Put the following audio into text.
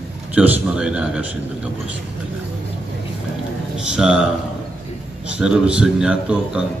Diyos maray na aga saindo gabos. Sa selebrasyon niyato kan